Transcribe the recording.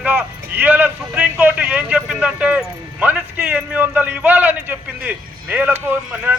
ఇవాళ సుప్రీంకోర్టు ఏం చెప్పిందంటే మనిషికి 800 ఇవ్వాలని చెప్పింది. నేలకు.